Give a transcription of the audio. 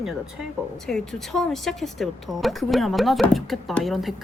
여자 최고. 제가 유튜브 처음 시작했을 때부터 아, 그분이랑 만나주면 좋겠다 이런 댓글.